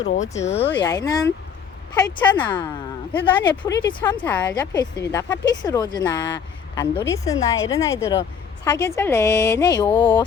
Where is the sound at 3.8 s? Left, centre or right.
Centre.